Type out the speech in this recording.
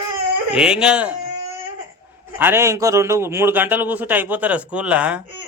ఏం కాదు. అరే ఇంకో 2-3 గంటలు కూర్చుంటే అయిపోతారా స్కూల్లో?